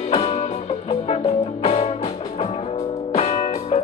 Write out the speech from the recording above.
(no speech)